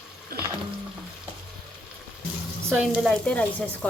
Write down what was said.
So ఇందులో అయితే rice వేసుకోవాలి.